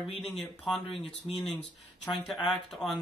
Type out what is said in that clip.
Reading it, pondering its meanings, trying to act on